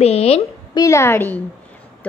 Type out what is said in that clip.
બેન બિલાડી. તો.